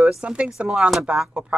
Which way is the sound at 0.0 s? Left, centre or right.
Centre.